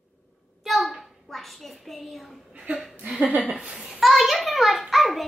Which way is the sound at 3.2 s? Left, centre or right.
Right.